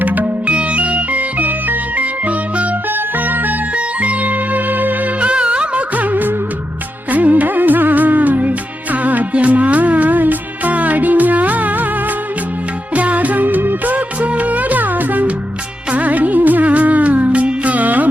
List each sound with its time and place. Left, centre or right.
0.0 s music: right
3.8 s music: right
5.2 s music: right
12.9 s music: right